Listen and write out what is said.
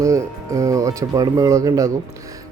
ഒച്ചപ്പാടും ബഹളമൊക്കെ ഉണ്ടാക്കും.